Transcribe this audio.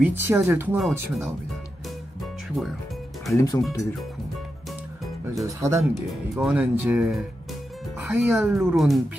위치아젤 토너라고 치면 나옵니다. 최고예요. 발림성도 되게 좋고. 이제 4단계 이거는 이제 하이알루론.